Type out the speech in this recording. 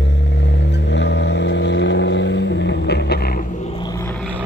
(no speech)